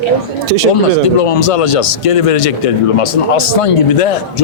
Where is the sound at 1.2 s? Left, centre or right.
Left.